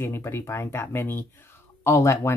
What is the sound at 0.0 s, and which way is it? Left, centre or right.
Speech, left.